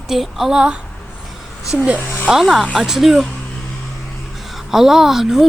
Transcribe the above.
Gitti. Allah. Şimdi Allah açılıyor. Allah ne oldu?